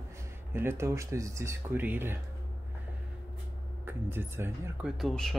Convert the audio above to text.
Или от того, что здесь курили. Кондиционер какой-то.